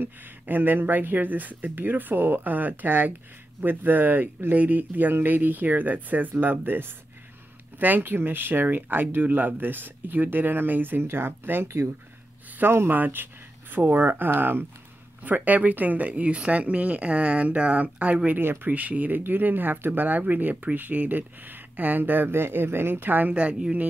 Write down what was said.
And then right here, this beautiful tag with the lady, the young lady here that says, love this. Thank you, Miss Sherry. I do love this. You did an amazing job. Thank you so much for everything that you sent me, and I really appreciate it. You didn't have to, but I really appreciate it. And if any time that you need